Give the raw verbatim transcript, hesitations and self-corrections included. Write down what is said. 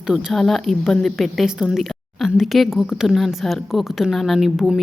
చాలా ఇబ్బంది పెట్టేస్తుంది. అందుకే గోకుతున్నాను సార్, గోకుతున్నానని భూమి.